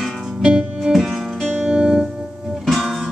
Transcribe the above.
(no speech)